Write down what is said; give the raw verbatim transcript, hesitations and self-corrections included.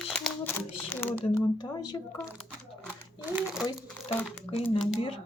Ще одна, ще один вантажівка. І ось такий набір.